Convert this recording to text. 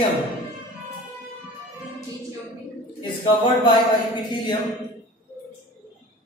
Is covered by a epithelium.